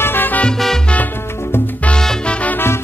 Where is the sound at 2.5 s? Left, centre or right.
Left.